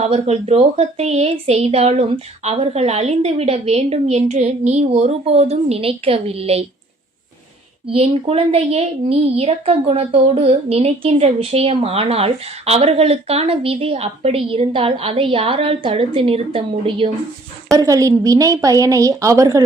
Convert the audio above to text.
அவர்கள் துரோகத்தையே செய்தாலும் அவர்கள் அழிந்துவிட வேண்டும் என்று நீ ஒருபோதும் நினைக்கவில்லை. என் குழந்தையே, நீ இரக்க குணத்தோடு நினைக்கின்ற விஷயம். ஆனால் அவர்களுக்கான விதி அப்படி இருந்தால் அதை யாரால் தடுத்து நிறுத்த முடியும்? அவர்களின் வினை பயனை அவர்கள்.